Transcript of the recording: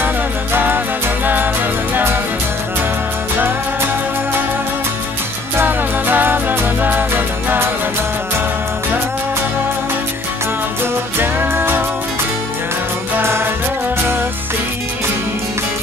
La la la la la la la la la la la. La la la la la la la la la la la la. I'll go down, down by the sea.